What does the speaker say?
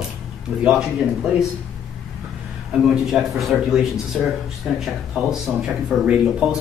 With the oxygen in place, I'm going to check for circulation. So sir, I'm just going to check a pulse. So I'm checking for a radial pulse.